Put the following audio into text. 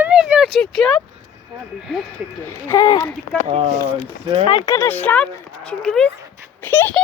Video çekiyorum. Ha, video çekiyorum. Tamam, dikkat. Arkadaşlar, çünkü biz.